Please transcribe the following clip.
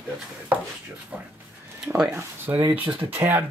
That works just fine. Oh yeah. So I think it's just a tad